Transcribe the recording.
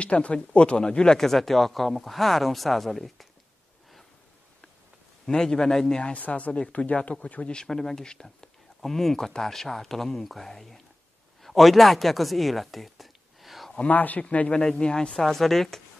Istent, hogy ott van a gyülekezeti alkalmak, a 3%. 41 néhány százalék, tudjátok, hogy hogy ismeri meg Istent? A munkatárs által a munkahelyén. Ahogy látják az életét. A másik 41 néhány százalék.